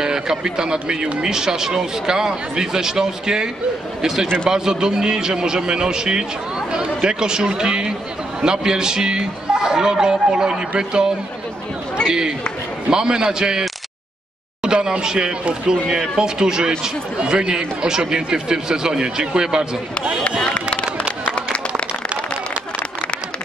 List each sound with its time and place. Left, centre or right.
0.0 s a man's voice: centre
12.9 s speech: centre